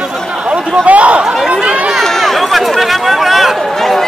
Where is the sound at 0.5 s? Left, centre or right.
Right.